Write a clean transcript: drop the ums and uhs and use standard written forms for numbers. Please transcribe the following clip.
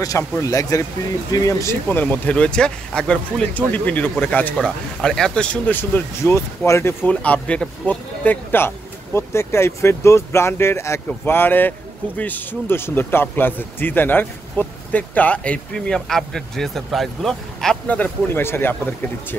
সম্পূর্ণ luxury premium শিপনের মধ্যে রয়েছে, একবার ফুলের চন্ডি পিন্ডির উপরে কাজ করা। আর এত সুন্দর সুন্দর জোস quality full update প্রত্যেকটা এই ফেরদৌস ব্র্যান্ডের একবারে খুবই সুন্দর সুন্দর টপ ক্লাসের ডিজাইনার প্রত্যেকটা এই প্রিমিয়াম আপডেট ড্রেসের প্রাইসগুলো আপনাদের পূর্ণিমা শাড়ি আপনাদেরকে দিচ্ছে।